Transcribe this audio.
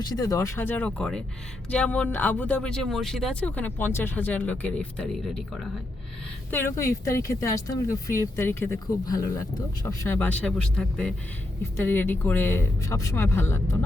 মসজিদে 10,000ও করে। যেমন আবুধাবির যে মসজিদ আছে ওখানে 50,000 লোকের ইফতারি রেডি করা হয়। তো এরকম ইফতারি খেতে আসতাম, এরকম ফ্রি ইফতারি খেতে খুব ভালো লাগতো। সবসময় বাসায় বসে থাকতে ইফতারি রেডি করে সবসময় ভালো লাগতো না।